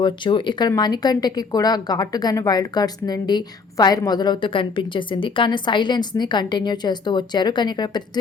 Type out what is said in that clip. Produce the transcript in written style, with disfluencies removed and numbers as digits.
వచ్చు. ఇక్కడ మణికంఠకి కూడా ఘాటుగానే వైల్డ్ కార్డ్స్ నుండి ఫైర్ మొదలవుతూ కనిపించేసింది. కానీ సైలెన్స్ని కంటిన్యూ చేస్తూ వచ్చారు. కానీ ఇక్కడ పృథ్వీ